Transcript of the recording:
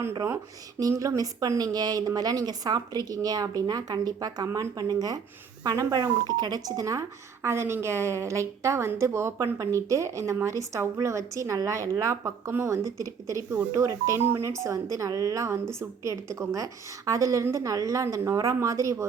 பண்ணுறோம். நீங்களும் மிஸ் பண்ணீங்க, இந்த மாதிரிலாம் நீங்கள் சாப்பிட்ருக்கீங்க அப்படின்னா கண்டிப்பாக கமெண்ட் பண்ணுங்கள். பனம்பழம் உங்களுக்கு கிடச்சிதுன்னா அதை நீங்கள் லைட்டாக வந்து ஓப்பன் பண்ணிவிட்டு இந்த மாதிரி ஸ்டவ்வில் வச்சு நல்லா எல்லா பக்கமும் வந்து திருப்பி திருப்பி விட்டு ஒரு 10 மினிட்ஸ் வந்து நல்லா வந்து சுட்டு எடுத்துக்கோங்க. அதிலிருந்து நல்லா அந்த நுர மாதிரி வரும்.